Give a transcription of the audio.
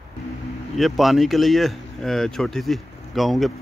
ये पानी के लिए छोटी सी गांव के।